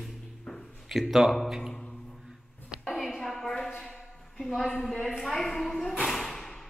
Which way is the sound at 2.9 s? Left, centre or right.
Centre.